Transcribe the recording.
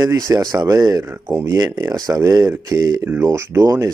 Dice a saber, conviene a saber que los dones